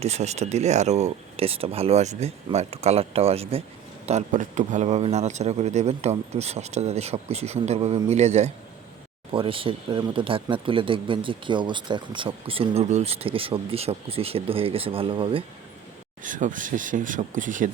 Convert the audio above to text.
সসটা দিলে আরও টেস্টটা ভালো আসবে বা একটু কালারটাও আসবে। তারপর একটু ভালোভাবে নাড়াচাড়া করে দেবেন টমেটো সসটা যাতে সব কিছু সুন্দরভাবে মিলে যায়। পরে সেটার মধ্যে ঢাকনা তুলে দেখবেন যে কী অবস্থা, এখন সব কিছু নুডলস থেকে সবজি সব কিছু সেদ্ধ হয়ে গেছে ভালোভাবে। সব শেষে সব কিছু সেদ্ধ।